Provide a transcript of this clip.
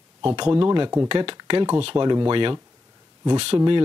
En prônant la conquête, quel qu'en soit le moyen, vous semez.